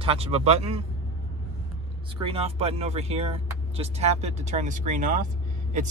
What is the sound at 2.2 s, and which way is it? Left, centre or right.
Speech, centre.